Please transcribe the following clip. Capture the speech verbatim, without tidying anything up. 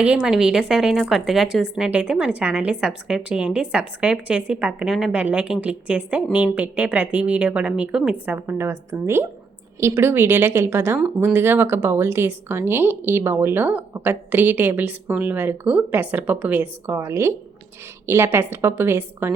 అలాగే మన వీడియోస్ ఎవరైనా కొత్తగా చూసినట్టయితే మన ఛానల్ని సబ్స్క్రైబ్ చేయండి. సబ్స్క్రైబ్ చేసి పక్కనే ఉన్న bell icon click చేస్తే నేను పెట్టే ప్రతి వీడియో కూడా మీకు మిస్ అవ్వకుండా వస్తుంది. ఇప్పుడు వీడియోలోకి వెళ్ళిపోదాం. ముందుగా ఒక బౌల్ తీసుకొని ఈ బౌల్లో ఒక త్రీ టేబుల్ స్పూన్ల వరకు పెసరపప్పు వేసుకోవాలి. ఇలా పెసరపప్పు వేసుకొని.